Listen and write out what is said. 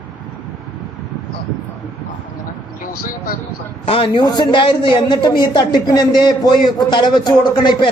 News ഉണ്ടായിരുന്നു. എന്നിട്ടും ഈ തട്ടിപ്പിന് എന്തേ പോയി തലവെച്ച് കൊടുക്കണം? ഇപ്പൊ.